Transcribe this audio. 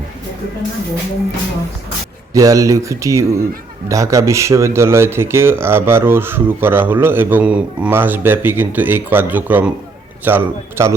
দেয়াল লিখনটি ঢাকা বিশ্ববিদ্যালয় থেকে আবারও শুরু করা হলো এবং মাসব্যাপী কিন্তু এই কার্যক্রম চালু।